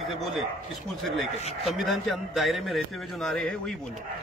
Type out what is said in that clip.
बोले स्कूल से लेके संविधान के दायरे में रहते हुए जो नारे हैं वही बोले।